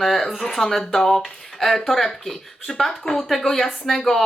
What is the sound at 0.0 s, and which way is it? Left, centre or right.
Speech, centre.